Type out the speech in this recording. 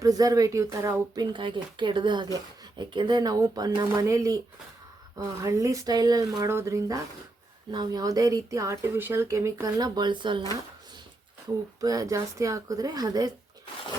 Preservative ಥರ ಉಪ್ಪಿನಕಾಯಿಗೆ ಕೆಡದ ಹಾಗೆ. ಏಕೆಂದರೆ ನಾವು ನಮ್ಮ ಮನೇಲಿ ಹಳ್ಳಿ ಸ್ಟೈಲಲ್ಲಿ ಮಾಡೋದ್ರಿಂದ ನಾವು ಯಾವುದೇ ರೀತಿ ಆರ್ಟಿಫಿಷಿಯಲ್ ಕೆಮಿಕಲ್ನ ಬಳಸೋಲ್ಲ. ಉಪ್ಪು ಜಾಸ್ತಿ ಹಾಕಿದ್ರೆ ಅದೇ.